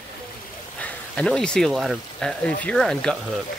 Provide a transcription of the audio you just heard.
I know you see a lot of, if you're on Guthook,